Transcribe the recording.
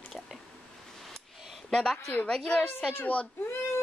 Okay. Now back to your regular scheduled.